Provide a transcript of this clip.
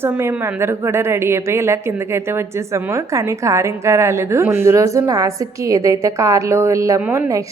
So మేము అందరూ కూడా రెడీ అయిపోయి ఇలా కిందకైతే వచ్చేసాము. కానీ కార్ ఇంకా రాలేదు. ముందు రోజు నాసిక్కి ఏదైతే కార్లో వెళ్ళామో నెక్స్ట్.